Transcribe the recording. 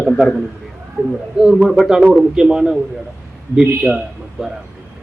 Compare பண்ண முடியாது. ஒரு பட் ஆனால் ஒரு முக்கியமான ஒரு இடம் பீபிகா மக்பாரா அப்படின்ட்டு.